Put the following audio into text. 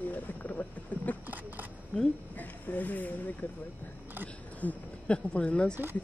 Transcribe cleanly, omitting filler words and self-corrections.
Llevar de corbata. ¿Mm? Le vas a llevar de corbata. ¿Por el lazo?